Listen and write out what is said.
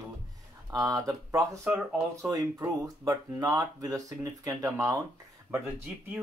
The processor also improves, but not with a significant amount. But the GPU